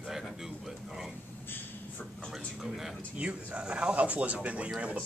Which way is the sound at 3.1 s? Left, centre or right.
Right.